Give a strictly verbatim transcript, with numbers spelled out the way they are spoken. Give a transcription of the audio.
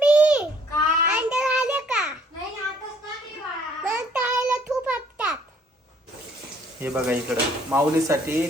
काय? अंडे झाले का? नाही, आताच टाकले बाळा. मग ताईला खूप असतात. हे बघा इकडं माऊलीसाठी.